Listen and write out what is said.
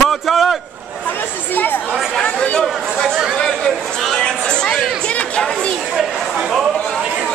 On, Tyler! How much is he at? How do you get a candy?